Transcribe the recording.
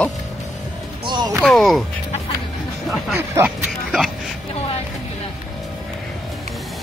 Whoa! Oh! No, I can do that.